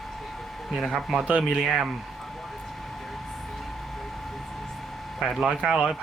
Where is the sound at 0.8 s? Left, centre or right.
Centre.